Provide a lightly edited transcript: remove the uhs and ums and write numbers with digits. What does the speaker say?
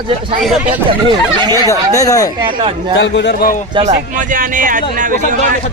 ते જ હોય. ચાલ ગુજર ભાऊ. चला. મજા અને આજના વિડીયોમાં.